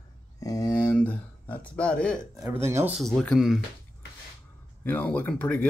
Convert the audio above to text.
And that's about it. Everything else is looking, you know, looking pretty good.